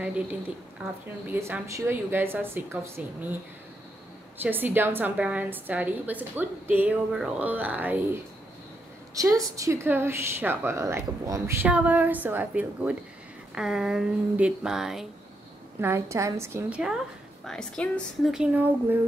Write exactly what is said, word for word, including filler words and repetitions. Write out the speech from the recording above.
I did in the afternoon, because I'm sure you guys are sick of seeing me just sit down somewhere and study. It was a good day overall. I just took a shower, like a warm shower, so I feel good, and did my nighttime skincare. My skin's looking all glowy.